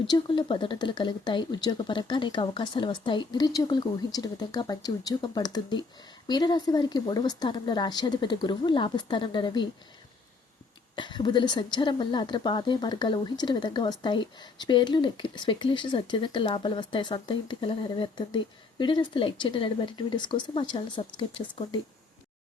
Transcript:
ఉద్యోగంలో పదోన్నతులు కలుగుతాయి. ఉద్యోగపరంగా అనేక అవకాశాలు వస్తాయి. నిరుద్యోగులకు ఊహించిన విధంగా మంచి ఉద్యోగం పడుతుంది. మీనరాశి వారికి మూడవ స్థానంలో రాశ్యాధిపతి గురువు, లాభస్థానంలో రవి బుధుల సంచారం వల్ల అదనపు ఆదాయ మార్గాలు ఊహించిన విధంగా వస్తాయి. షేర్లు, స్పెక్యులేషన్స్ అత్యధిక లాభాలు వస్తాయి. సొంత ఇంటి కల నెరవేరుతుంది. వీడియో నచ్చితే లైక్ చేయండి. ఇలాంటి మరిన్ని వీడియోస్ కోసం మా ఛానల్ సబ్స్క్రైబ్ చేసుకోండి.